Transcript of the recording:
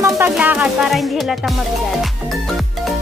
Paglakad para hindi halatang mabigat.